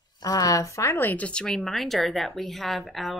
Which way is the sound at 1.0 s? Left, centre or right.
Left.